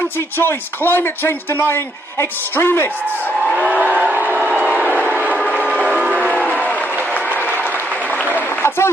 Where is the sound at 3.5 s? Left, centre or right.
Right.